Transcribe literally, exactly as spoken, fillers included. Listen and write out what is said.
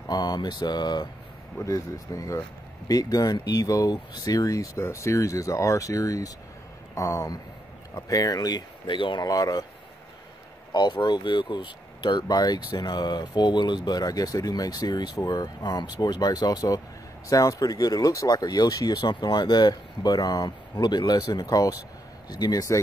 Um, it's a, what is this thing? A Big Gun Evo series. The series is a R series. Um, apparently they go on a lot of off-road vehicles, dirt bikes and uh, four-wheelers, but I guess they do make series for um, sports bikes also. Sounds pretty good. It looks like a Yoshi or something like that, but um, a little bit less in the cost. Just give me a second.